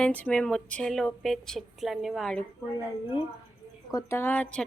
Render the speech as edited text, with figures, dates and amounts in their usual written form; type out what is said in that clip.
Friends, మేము వచ్చేలోపే చెట్లన్నీ వాడిపోయాయి. కొత్తగా.